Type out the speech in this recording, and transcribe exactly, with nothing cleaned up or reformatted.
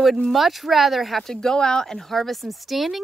I would much rather have to go out and harvest some standing